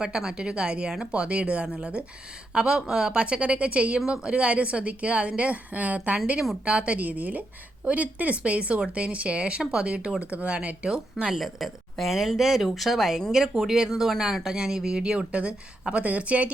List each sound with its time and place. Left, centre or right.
0.0 s speech: centre
2.5 s a woman's voice: centre
7.0 s a woman's voice: right
10.8 s speech: right
11.3 s speech: centre; by 15.4 s right
15.9 s a woman's voice: right